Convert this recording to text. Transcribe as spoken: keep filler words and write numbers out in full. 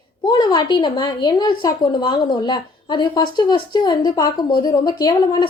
போன வாட்டி நம்ம என்எல் ஸ்டாக் ஒன்று வாங்கணும்ல, அது ஃபஸ்ட்டு ஃபஸ்ட்டு வந்து பார்க்கும்போது ரொம்ப கேவலமான.